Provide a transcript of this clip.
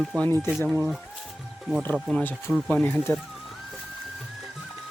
पाणी, त्याच्यामुळं मोटर पण अशा फुल पाणी हाणतात.